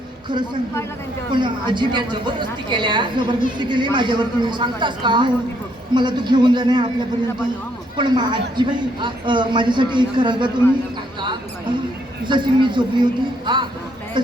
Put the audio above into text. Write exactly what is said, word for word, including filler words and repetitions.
खरंच सांगतो, पण आजी त्या जबरदस्ती केल्या. जबरदस्ती केली माझ्यावरती. सांगतास का? हो, मला तू घेऊन जाणार आपल्यापर्यंत. पण मा- आजीबाई, अं, माझ्यासाठी एक कराल का तुम्ही? अं, जशी मी झोपली होती. हा.